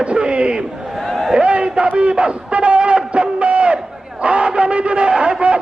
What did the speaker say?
এই দাবি বাস্তবায়নের জন্য আগামী দিনে।